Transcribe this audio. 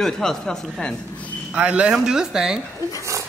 Do it. Tell us to the fans. I let him do his thing.